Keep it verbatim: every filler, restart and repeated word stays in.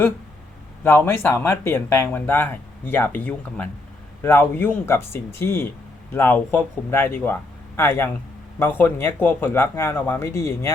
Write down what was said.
เราไม่สามารถเปลี่ยนแปลงมันได้ อย่าไปยุ่งกับมัน เรายุ่งกับสิ่งที่เราควบคุมได้ดีกว่า อ่ะอย่างบางคนอย่างเงี้ยกลัวผลลัพธ์งานออกมาไม่ดีอย่างเงี้ย